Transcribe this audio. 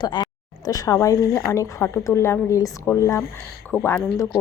তো সবাই মিলে অনেক ফটো তুললাম, রিলস করলাম, খুব আনন্দ।